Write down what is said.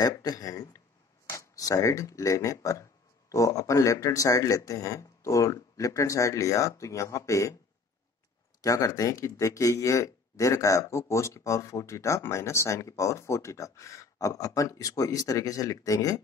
Left hand side लेने पर, तो अपन left hand side लेते हैं, तो left hand side लिया तो यहाँ पे क्या करते हैं कि देखिए ये दे रखा है आपको कोस की power 4 theta minus sine की पावर 4 थीटा। अब अपन इसको इस तरीके से लिख देंगे।